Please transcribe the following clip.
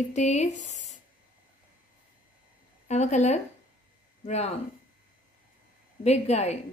Teeth have a color brown. Big eye.